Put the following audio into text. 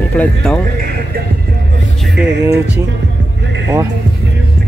Completão. Diferente, hein? Ó.